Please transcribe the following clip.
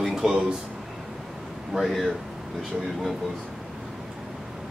Clothes right here. They show you the nipples.